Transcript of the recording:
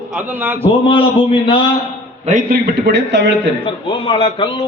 ಅದನ್ನ ಗೋಮಾಳ ಭೂಮಿನ ರೈತರಿಗೆ ಬಿಟ್ಟುಕೊಡಿ ಅಂತ ತಾವ್ ಹೇಳ್ತೀರಿ. ಸರ್, ಗೋಮಾಳ ಕಲ್ಲು.